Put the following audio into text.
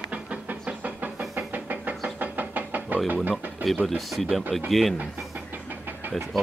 Well, you were not able to see them again, as all